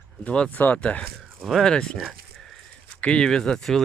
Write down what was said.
20 вересня. В Києві зацвіли.